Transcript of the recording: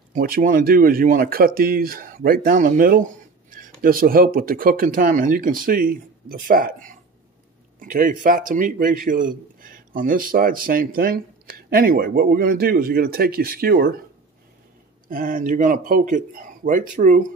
What you want to do is you want to cut these right down the middle. This will help with the cooking time, and you can see the fat. Okay, fat to meat ratio is on this side, same thing. Anyway, what we're going to do is you're going to take your skewer and you're going to poke it right through.